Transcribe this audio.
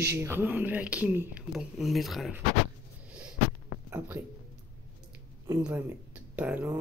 J'ai re-enlevé Hakimi. Bon, on le mettra à la fin. Après, on va mettre Palan.